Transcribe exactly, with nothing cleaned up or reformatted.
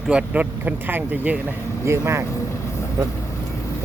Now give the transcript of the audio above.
ตรวจรถค่อนข้างจะเยอะนะ เยอะมาก รถ